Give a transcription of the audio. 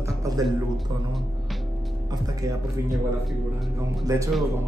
Etapas del luto, ¿no? Hasta que ya por fin llegó la figura. De hecho, como